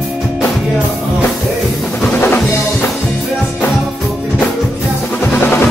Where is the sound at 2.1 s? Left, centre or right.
Left.